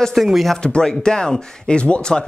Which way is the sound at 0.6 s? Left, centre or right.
Left.